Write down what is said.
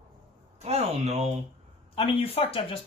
I don't know. I mean, you fucked up just